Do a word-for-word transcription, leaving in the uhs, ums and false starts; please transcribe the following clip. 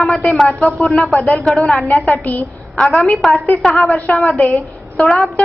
मध्ये महत्त्वपूर्ण बदल घडवून आणण्यासाठी आगामी पाच ते सहा वर्षामध्ये सोळा अब्ज.